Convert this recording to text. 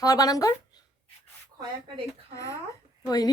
খাবার বানান কর। খয়াকারে খা। হয়নি।